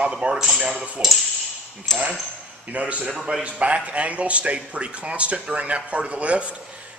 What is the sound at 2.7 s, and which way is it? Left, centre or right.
Speech, right.